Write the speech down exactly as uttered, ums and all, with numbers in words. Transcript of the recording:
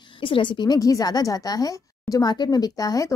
इस रेसिपी में घी ज़्यादा जाता है जो मार्केट में बिकता है। तो।